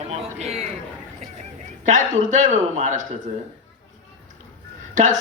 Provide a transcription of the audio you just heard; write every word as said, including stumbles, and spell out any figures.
काय दुर्दैव आहे हो महाराष्ट्राचं. काय.